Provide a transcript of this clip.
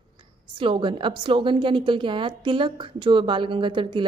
Slogan, अब slogan क्या निकल के आया? तिलक, जो बाल गंगाधर तिलक।